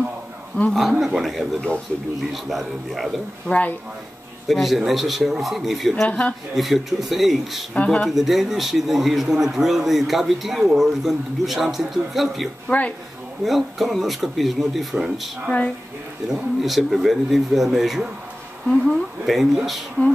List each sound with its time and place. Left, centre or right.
0.7 s a man's voice: centre
3.4 s speech: left
4.5 s a man's voice: centre
6.0 s speech: centre
6.5 s a man's voice: centre
7.7 s speech: centre
8.0 s a man's voice: centre
12.6 s speech: centre
13.4 s a man's voice: centre
16.3 s a man's voice: centre